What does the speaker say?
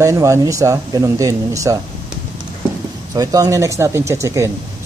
Line 1, yung isa, ganun din yung isa. So ito ang next natin checkin.